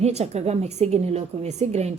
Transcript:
చక్కగా మిక్సీ గిన్నెలోకి వేసి గ్రైండ్.